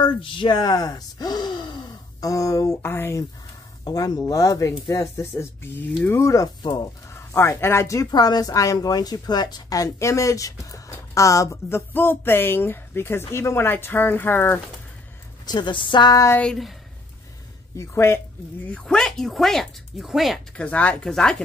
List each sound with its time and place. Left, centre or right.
0.0 s speech: left
3.9 s a woman's voice: left
6.6 s speech: left
7.1 s speech: left
8.1 s a woman's voice: left
15.4 s a woman's voice: left
17.7 s a woman's voice: left
18.7 s speech: centre
20.5 s speech: centre